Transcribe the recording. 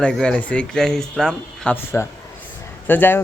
ইকরা ইসলাম হাফসা। তো যাই হোক।